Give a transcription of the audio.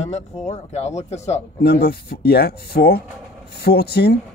Amendment 4. Okay, I'll look this up. Okay. Number, yeah, 4, 14.